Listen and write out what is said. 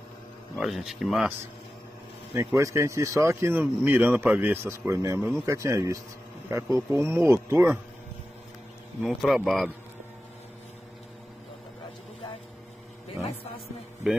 Olha, gente, que massa. Tem coisa que a gente só aqui no Miranda para ver essas coisas mesmo. Eu nunca tinha visto. O cara colocou um motor num trabado. Bem mais fácil, né? Bem.